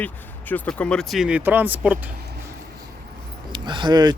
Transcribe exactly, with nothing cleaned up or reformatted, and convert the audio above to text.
Чисто комерційний транспорт. Е,